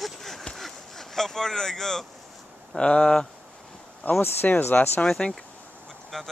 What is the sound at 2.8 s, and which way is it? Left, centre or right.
Speech, left.